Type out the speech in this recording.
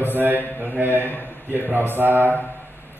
Sek, năng he tiêt prao sa.